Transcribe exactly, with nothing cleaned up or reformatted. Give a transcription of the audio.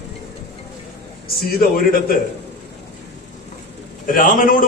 സീത ഒരിടത്ത് രാമനോട്.